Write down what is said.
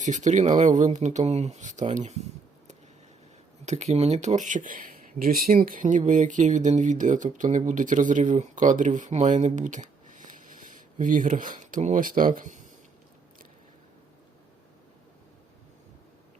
Всіх сторін, але у вимкнутому стані. Такий моніторчик. G-Sync, ніби як є від Nvidia, тобто не будуть розривів кадрів, має не бути в іграх. Тому ось так.